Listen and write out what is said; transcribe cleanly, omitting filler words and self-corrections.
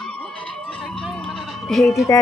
ଏଇଠି।